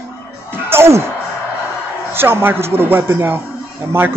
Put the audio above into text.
Oh! Shawn Michaels with a weapon now. And Michaels.